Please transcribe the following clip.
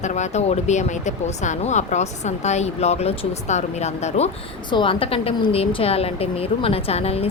తర్వాత ఓడిబియ్యం అయితే పోసాను. ఆ ప్రాసెస్ అంతా ఈ బ్లాగ్లో చూస్తారు మీరు అందరూ. సో అంతకంటే ముందు ఏం చేయాలంటే మీరు మన ఛానల్ని